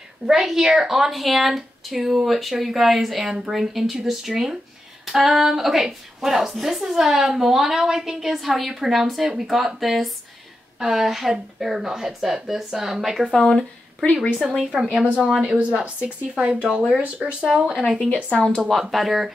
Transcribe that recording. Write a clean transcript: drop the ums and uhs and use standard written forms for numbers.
Right here on hand to show you guys and bring into the stream. Okay, what else? This is a Maono, I think is how you pronounce it. We got this this microphone pretty recently from Amazon. It was about $65 or so, and I think it sounds a lot better.